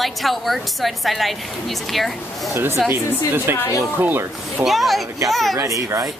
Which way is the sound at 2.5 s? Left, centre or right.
Right.